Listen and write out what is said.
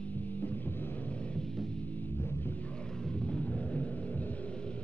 (no speech)